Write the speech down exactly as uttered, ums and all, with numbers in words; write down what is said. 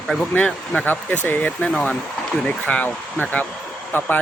ไปพวกเนี้ยนะครับ SaaS แน่นอนอยู่ใน cloud นะครับ ต่อไป